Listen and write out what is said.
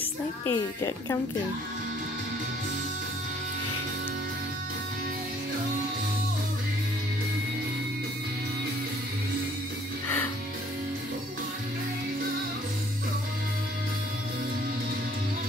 Sleepy, get comfy.